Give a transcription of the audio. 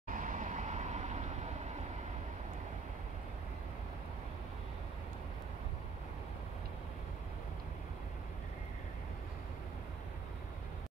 (no speech)